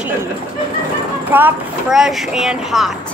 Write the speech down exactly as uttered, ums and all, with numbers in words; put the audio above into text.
Pop fresh and hot.